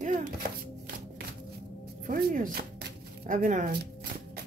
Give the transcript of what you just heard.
Yeah. 4 years I've been on.